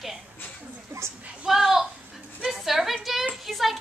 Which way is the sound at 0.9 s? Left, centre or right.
Right.